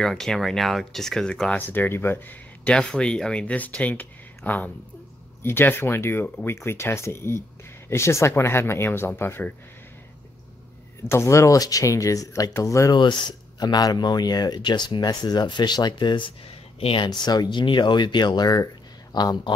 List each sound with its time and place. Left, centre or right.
0.0 s speech: centre
1.5 s speech: left
2.7 s speech: centre; by 9.5 s left
11.1 s speech: left
12.9 s speech: left
15.0 s speech: left
19.1 s speech: left